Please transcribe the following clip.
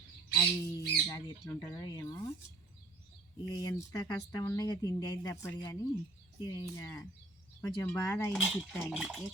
అది ఎట్లుంటుందో ఏమో. ఇక ఎంత కష్టం ఉన్నా ఇక తిండి అయితే తప్పదు. కానీ ఇక కొంచెం బాధ అనిపిస్తుంది.